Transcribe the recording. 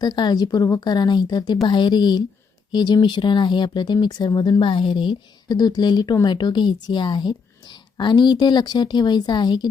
तर काळजीपूर्वक करा, नाही तर ते बाहेर येईल. हे जे मिश्रण आहे आपलं ते मिक्सरमधून बाहेर येईल. तर धुतलेली टोमॅटो घ्यायची आहेत आणि इथे लक्षात ठेवायचं आहे की.